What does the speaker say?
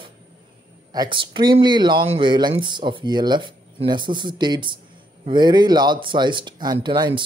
Extremely long wavelengths of ELF necessitates very large sized antenna.